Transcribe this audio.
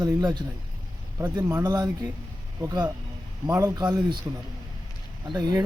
ఇళ్ళు వచ్చినాయి. ప్రతి మండలానికి ఒక మోడల్ కాలనీ తీసుకున్నారు. అంటే 7.